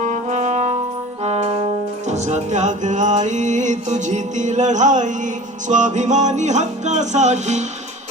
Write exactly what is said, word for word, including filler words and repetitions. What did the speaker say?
तुझा त्याग आई, तुझी ती लढाई स्वाभिमानी हक्कासाठी.